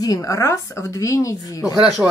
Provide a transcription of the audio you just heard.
Один раз в 2 недели. Ну хорошо.